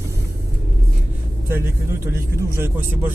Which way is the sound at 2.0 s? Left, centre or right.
Centre.